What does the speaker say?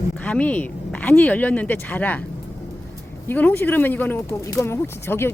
감이 많이 열렸는데 자라. 이건 혹시 그러면 이거는 꼭 이거는 혹시 저기.